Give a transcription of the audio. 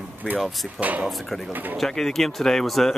We obviously pulled off the critical goal. Jackie, the game today was a